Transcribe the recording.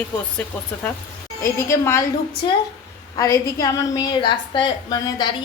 কষতে কষতে থাক। এইদিকে মাল ঢুকছে আর এদিকে আমার মেয়ে রাস্তায় মানে দাঁড়িয়ে।